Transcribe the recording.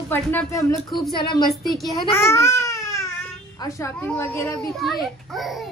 पटना पे हम लोग खूब सारा मस्ती किए है ना और शॉपिंग वगैरह भी किए।